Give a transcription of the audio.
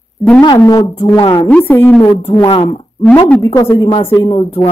The man no do am. He say he no do am. No be because say the man say he no do.